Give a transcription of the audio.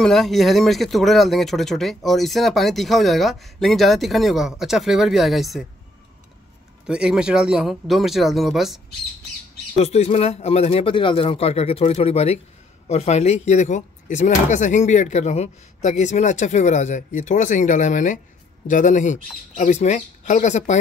ना ये हरी मिर्च के टुकड़े डाल देंगे छोटे छोटे, और इससे ना पानी तीखा हो जाएगा, लेकिन ज़्यादा तीखा नहीं होगा, अच्छा फ्लेवर भी आएगा इससे। तो एक मिर्ची डाल दिया हूँ, 2 मिर्ची डाल दूँगा बस। दोस्तों इसमें ना अब मैं धनिया पत्ती डाल दे रहा हूँ काट करके थोड़ी थोड़ी बारीक। और फाइनली ये देखो इसमें ना हल्का सा हींग भी ऐड कर रहा हूँ ताकि इसमें ना अच्छा फ्लेवर आ जाए। ये थोड़ा सा हींग डाला है मैंने, ज़्यादा नहीं। अब इसमें हल्का सा पानी।